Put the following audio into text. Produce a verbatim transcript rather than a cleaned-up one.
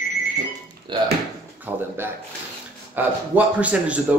Uh, call them back. Uh, what percentage of those